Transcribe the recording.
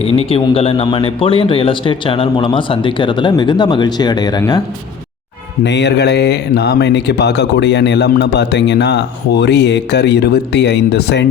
இன்றைக்கி உங்களை நம்ம Napoleon real estate channel மூலமாக சந்திக்கிறதுல மிகுந்த மகிழ்ச்சி அடைகிறேங்க. நேயர்களே, நாம் இன்றைக்கி பார்க்கக்கூடிய நிலம்னு பார்த்தீங்கன்னா 1 ஏக்கர் 25 சென்ட்.